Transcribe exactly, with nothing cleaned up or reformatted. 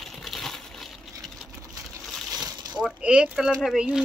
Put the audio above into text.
और एक कलर है वे यू।